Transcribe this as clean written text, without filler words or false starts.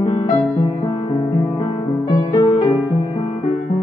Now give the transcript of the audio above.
(no speech)